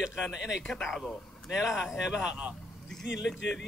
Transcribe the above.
Yaqaana inay ka dhacdo meelaha xeebaha ah digniin la jeediye.